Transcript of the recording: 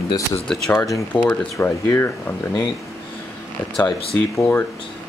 This is the charging port. It's right here underneath, a Type-C port.